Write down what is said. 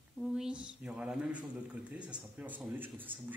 Oui. Il y aura la même chose de l'autre côté, ça sera pris en sandwich, comme ça, ça bougera.